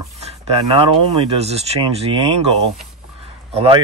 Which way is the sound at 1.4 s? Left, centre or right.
Centre.